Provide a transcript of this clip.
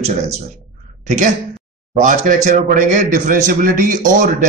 As well. ठीक है, तो आज के लेक्चर में पढ़ेंगे डिफरेंशिएबिलिटी और।